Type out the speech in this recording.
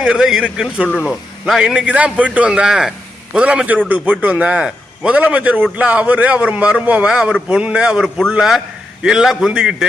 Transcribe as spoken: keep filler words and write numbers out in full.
இருக்குன்னு சொல்லணும். நான் இன்னைக்கு தான் போயிட்டு வந்தேன், முதலமைச்சர் வீட்டுக்கு போயிட்டு வந்தேன். முதலமைச்சர் வீட்டில் அவரு, அவர் மருமவன், அவர் பொண்ணு, அவர் புள்ள எல்லாம் குந்திக்கிட்டு.